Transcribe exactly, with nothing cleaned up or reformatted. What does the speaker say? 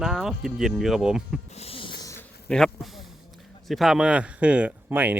หนาวเย็นๆอยู่ครับผม นี่ครับ สิพามาเฮ้อใหม่